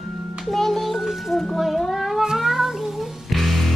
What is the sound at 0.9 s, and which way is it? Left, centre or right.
Music, centre.